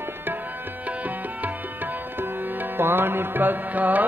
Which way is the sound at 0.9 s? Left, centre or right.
Right.